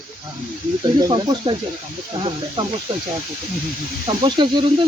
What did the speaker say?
ಇದು compost culture. Compost culture ಆಗ್ತೈತೆ. Compost culture ಅಂದ್ರೆ.